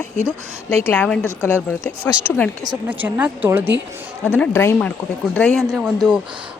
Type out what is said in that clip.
ಇದು like lavender colour ಬರುತ್ತೆ. First ಗಣಕೆ ಸೊಪ್ಪನ್ನ ಚೆನ್ನಾಗಿ ತೊಳೆದು ಅದನ್ನು ಡ್ರೈ ಮಾಡ್ಕೋಬೇಕು. ಡ್ರೈ ಅಂದರೆ ಒಂದು